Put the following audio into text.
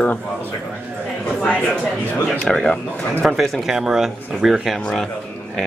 There we go. Front-facing camera, a rear camera,